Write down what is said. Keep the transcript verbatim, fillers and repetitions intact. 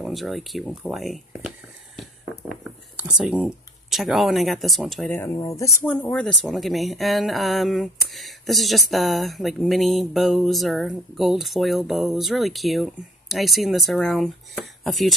One's really cute and kawaii. So you can check. Oh, and I got this one too. I didn't unroll this one or this one. Look at me. And um, this is just the like mini bows or gold foil bows. Really cute. I seen this around a few